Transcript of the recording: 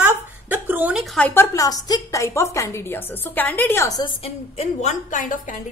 The chronic hyperplastic type of candidiasis. So candidiasis, in one kind of